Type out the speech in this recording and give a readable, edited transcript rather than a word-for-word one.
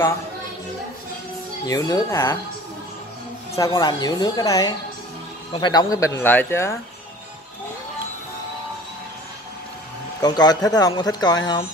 Con nhiễu nước hả? Sao con làm nhiễu nước ở đây? Con phải đóng cái bình lại chứ. Con coi thích không? Con thích coi không?